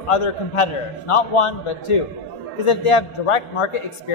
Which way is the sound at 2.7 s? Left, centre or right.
Left.